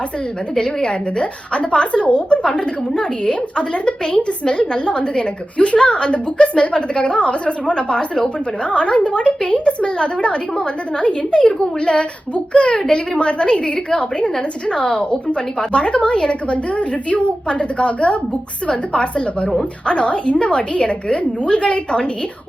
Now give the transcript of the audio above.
Parcel வந்து delivery ஆயிருந்தது. அந்த parcel open பண்றதுக்கு முன்னாடியே அதுல இருந்து பெயிண்ட் ஸ்மெல் நல்லா வந்தது எனக்கு. யூஸ்வலா அந்த புக்கை ஸ்மெல் பண்றதுக்காக தான் அவசர அவசரமா நான் பார்சல் ஓபன் பண்ணுவேன். ஆனா இந்த வாட்டி பெயிண்ட் ஸ்மெல் அதை விட அதிகமா வந்ததுனால என்ன இருக்கும் உள்ள, புக்கு டெலிவரி மாதிரி தானே இது இருக்கு அப்படின்னு நினைச்சிட்டு நான் ஓபன் பண்ணி பார்த்தேன். வழக்கமா எனக்கு வந்து ரிவ்யூ பண்றதுக்காக புக்ஸ் வந்து பார்சல்ல வரும். ஆனா இந்த வாட்டி எனக்கு நூல்களை தாண்டி